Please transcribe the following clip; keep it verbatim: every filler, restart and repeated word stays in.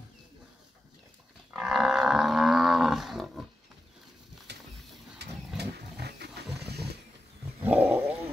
(no speech)